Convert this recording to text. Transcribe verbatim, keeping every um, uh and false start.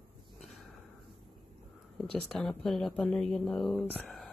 You just kind of put it up under your nose.